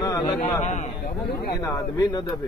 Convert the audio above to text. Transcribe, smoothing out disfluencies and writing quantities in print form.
अलग बात है, लेकिन आदमी न दबे।